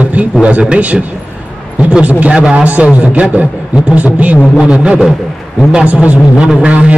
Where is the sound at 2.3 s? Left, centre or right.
Right.